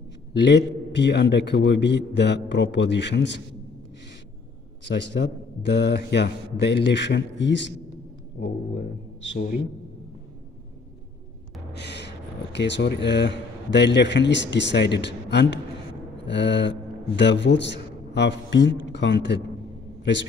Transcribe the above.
Let P and Q be the propositions such that the election is, oh, sorry, okay, sorry, the election is decided and the votes have been counted.